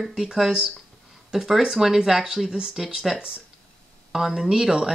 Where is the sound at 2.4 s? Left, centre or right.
Centre.